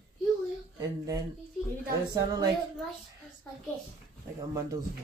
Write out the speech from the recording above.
And then it sounded like Armando's voice.